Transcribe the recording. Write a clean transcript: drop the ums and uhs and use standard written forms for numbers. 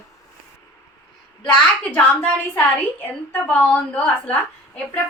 Black Jamdani sari ఎంత బాగుందో అసలు. ఎప్పుడెప్పుడు.